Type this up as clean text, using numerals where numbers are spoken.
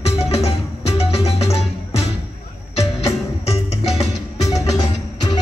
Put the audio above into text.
(no speech)